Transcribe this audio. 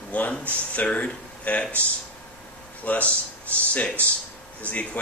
1/3 x plus 6 is the equation.